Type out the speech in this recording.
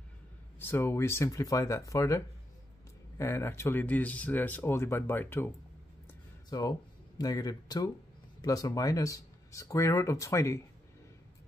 So we simplify that further, and actually this is all divided by 2. So negative 2 plus or minus square root of 20.